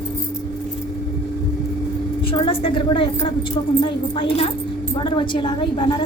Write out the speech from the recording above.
Shoulders దగ్గర కూడా ఎక్కడ గుచ్చుకోకుండా ఇగో పైన బార్డర్ వచ్చేలాగా ఈ బనారస్.